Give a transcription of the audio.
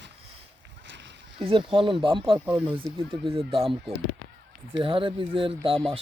বীজের ফলন বাম্পার ফলন হয়েছে, কিন্তু বীজের দাম কম। যে হারে বীজের দাম।